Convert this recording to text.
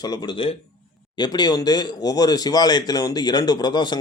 சொல்லப்படுது. எப்படி வந்து ஒவ்வொரு சிவாலயத்தில் வந்து 2 பிரதோஷங்கள்.